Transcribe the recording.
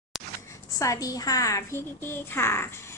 สวัสดีค่ะ พี่กิกกี้ค่ะ